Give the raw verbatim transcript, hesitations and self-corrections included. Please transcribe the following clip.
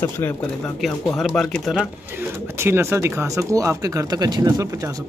Subscribe करें ताकि आपको हर बार की तरह अच्छी नस्ल दिखा सकूँ, आपके घर तक अच्छी नस्ल पहुँचा सकूँ।